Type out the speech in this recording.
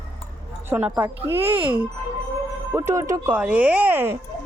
সোনা পাখি উঠু উঠু করে।